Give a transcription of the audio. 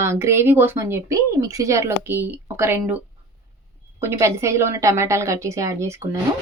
Gravy కోసం అని చెప్పి మిక్సీ జార్లోకి ఒక 2 కొంచెం పెద్ద సైజులో ఉన్న టమాటాలు కట్ చేసి యాడ్ చేసుకున్నాను.